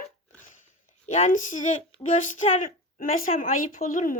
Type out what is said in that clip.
Yani size göstermesem ayıp olur mu?